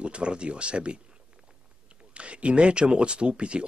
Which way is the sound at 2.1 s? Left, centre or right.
Right.